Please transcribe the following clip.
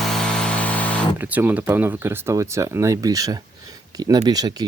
При цьому, напевно, використовується найбільша кількість.